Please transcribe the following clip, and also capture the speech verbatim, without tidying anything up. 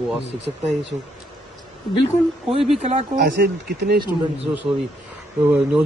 वो आज सीख सकता है ये शौक? बिल्कुल, कोई भी कला को। ऐसे कितने स्टूडेंट्स जो, सॉरी।